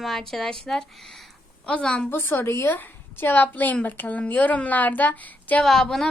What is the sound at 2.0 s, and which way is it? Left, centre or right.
Speech, left.